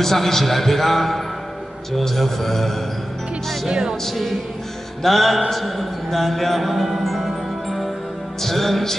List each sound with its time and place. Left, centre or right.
0.0 s a man's voice: centre
3.6 s music: right
4.1 s music: centre
8.4 s a man's voice: centre